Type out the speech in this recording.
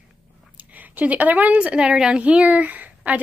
To the other ones that are down here, I